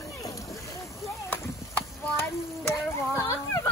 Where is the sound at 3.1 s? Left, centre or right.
Left.